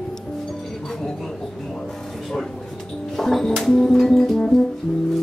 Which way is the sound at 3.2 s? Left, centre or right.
Centre.